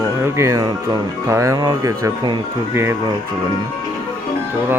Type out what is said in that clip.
여기는 좀 다양하게 제품 구비해 놓았거든요.